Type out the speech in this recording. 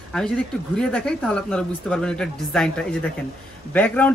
আমি যদি একটু ঘুরিয়ে দেখাই তাহলে আপনারা বুঝতে পারবেন এটার ডিজাইনটা। এই যে দেখেন ব্যাকগ্রাউন্ড।